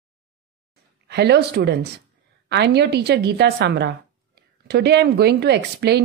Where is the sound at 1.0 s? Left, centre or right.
Right.